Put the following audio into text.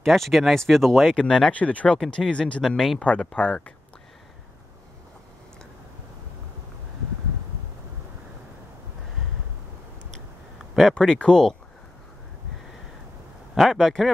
You actually get a nice view of the lake, and then actually the trail continues into the main part of the park. But yeah, pretty cool. All right, but coming up